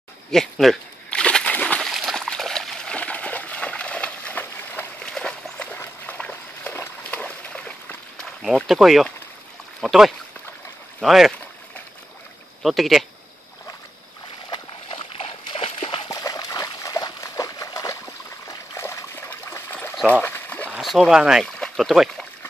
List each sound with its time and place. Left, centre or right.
0.3 s speech: centre
1.1 s a sound: centre
1.8 s dog: centre
2.1 s splash: centre
3.0 s a sound: centre
5.0 s walk: centre
6.0 s a sound: centre
8.6 s speech: centre
12.6 s speech: centre
16.1 s trickle: left
18.8 s stream: left
19.7 s trickle: left
20.1 s a sound: left
20.8 s speech: centre